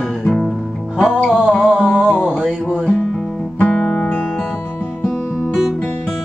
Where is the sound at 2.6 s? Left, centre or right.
Centre.